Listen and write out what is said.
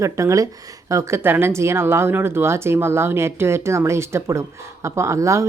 ഘട്ടങ്ങൾ ഒക്കെ തരണം ചെയ്യാൻ അള്ളാഹുവിനോട് ദുആ ചെയ്യുമ്പോൾ അള്ളാഹുവിനെ ഏറ്റവും ഏറ്റവും നമ്മളെ ഇഷ്ടപ്പെടും. അപ്പോൾ അള്ളാഹു.